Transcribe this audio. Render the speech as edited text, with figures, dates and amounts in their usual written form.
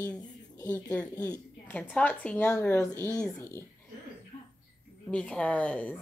He can talk to young girls easy because.